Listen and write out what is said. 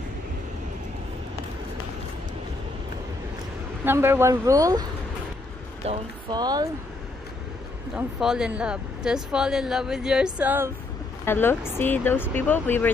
Number one rule, don't fall. Don't fall in love. Just fall in love with yourself. Look, see those people? We were